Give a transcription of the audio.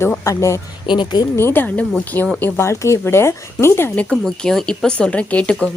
அண்ணன் எனக்கு நீதான் அண்ணன் முக்கியம், என் வாழ்க்கையை விட நீதான் எனக்கு முக்கியம், இப்போ சொல்கிறேன் கேட்டுக்கோங்க.